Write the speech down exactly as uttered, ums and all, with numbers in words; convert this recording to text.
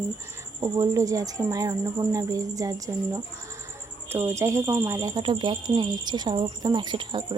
ও বললো যে আজকে মায়ের অন্নপূর্ণা বেশ, যার জন্য। তো যাই হোক, আমার মা দেখাটা ব্যাগ কিনে নিচ্ছে সর্বপ্রথম একশো টাকা করে।